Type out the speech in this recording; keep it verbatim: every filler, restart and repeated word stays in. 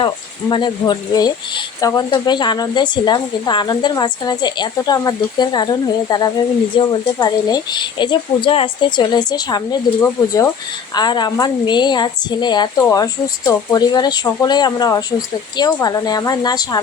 মানে ঘটবে, তখন তো বেশ আনন্দে ছিলাম, কিন্তু আনন্দের মাঝখানে যে এতটা আমার দুঃখের কারণ হয়ে দাঁড়াবে আমি নিজেও বলতে পারিনি। এই যে পূজা আসতে চলেছে সামনে, দুর্গা পুজো, আর আমার মেয়ে আর ছেলে এত অসুস্থ, পরিবারের সকলেই আমরা অসুস্থ, কেউ ভালো নেই। আমার না।